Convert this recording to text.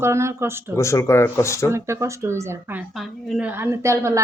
করানোর কষ্ট, গোসল করার কষ্ট, অনেকটা কষ্ট হয়ে যায়। তেল।